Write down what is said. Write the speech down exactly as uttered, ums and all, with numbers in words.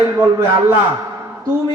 বলবে, আল্লাহ তুমি।